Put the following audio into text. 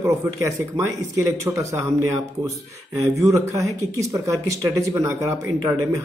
Profit कैसे कमाएं, इसके लिए एक छोटा सा हमने आपको व्यू रखा है कि किस प्रकार की स्ट्रेटेजी बनाकर आप इंट्राडे में।